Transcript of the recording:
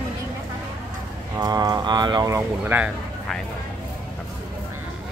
อ๋อลองหมุนก็ได้ถ่ายหน่อยครับ